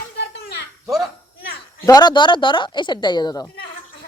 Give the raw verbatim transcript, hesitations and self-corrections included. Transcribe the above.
ধরো ধরো ধরো, এই সাইড দিয়ে ধরো।